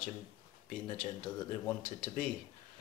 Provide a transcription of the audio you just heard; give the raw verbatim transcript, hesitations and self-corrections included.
Being the gender that they wanted to be.